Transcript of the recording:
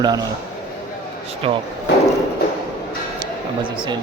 Stock આ બાજુ છે.